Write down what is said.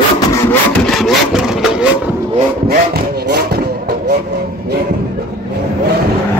(no speech)